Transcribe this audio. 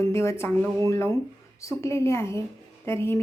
दिवस चांगलं ऊन लावून सुकलेली आहे. तर ही मी.